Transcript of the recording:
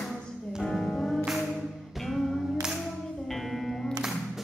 してたね。何を見ていたの。